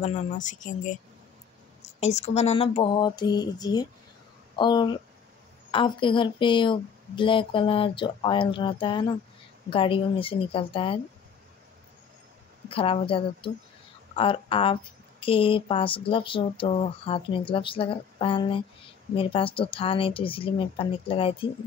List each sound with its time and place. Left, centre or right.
0.4 s speech: left
2.0 s speech: left
12.6 s speech: left